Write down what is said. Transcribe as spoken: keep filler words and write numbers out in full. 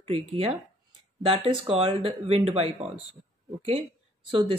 Trachea, that is called windpipe also. Okay, so this.